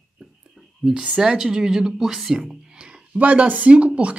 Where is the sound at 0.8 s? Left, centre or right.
Centre.